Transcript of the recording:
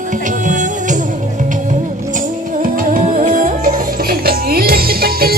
लटपट।